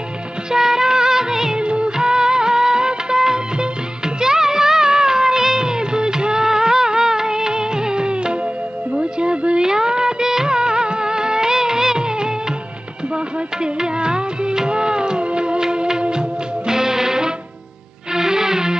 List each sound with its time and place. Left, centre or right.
0.5 s music of bollywood: centre
1.6 s music of bollywood: right
2.0 s music of bollywood: right
4.2 s music: centre; by 9.6 s right
9.6 s music of bollywood: right
13.1 s music: right